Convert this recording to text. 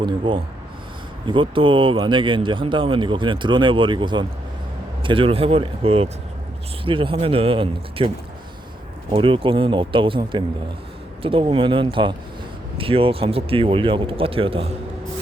이고 이것도 만약에 이제 한다면 이거 그냥 드러내 버리고선 개조를 수리를 하면은 그렇게 어려울 거는 없다고 생각됩니다. 뜯어보면은 다 기어 감속기 원리하고 똑같아요, 다.